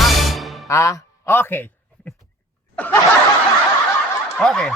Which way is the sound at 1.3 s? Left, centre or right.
Left.